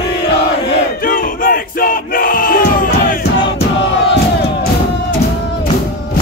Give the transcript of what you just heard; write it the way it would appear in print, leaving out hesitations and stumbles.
We are here to make some noise!